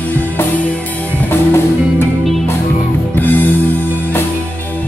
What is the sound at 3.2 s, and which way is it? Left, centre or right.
Music, left.